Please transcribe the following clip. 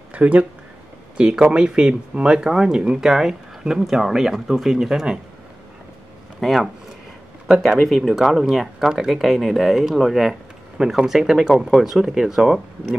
Thứ nhất, chỉ có máy phim mới có những cái núm tròn để dặn tua phim như thế này, thấy không? Tất cả máy phim đều có luôn nha, có cả cái cây này để lôi ra. Mình không xét tới mấy con point shoot hay kỹ thuật số, nhưng.